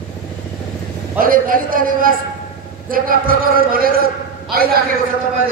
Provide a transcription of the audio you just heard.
अहिले ललिता निवास जग्गा प्रकरण भनेर आइराखेको छ। तपाईँले।